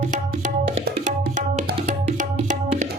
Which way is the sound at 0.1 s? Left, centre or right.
Right.